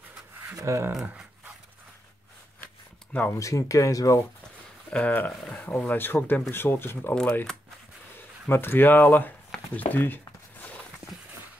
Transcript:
Nou, misschien ken je ze wel. Allerlei schokdempingszooltjes met allerlei materialen. Dus die.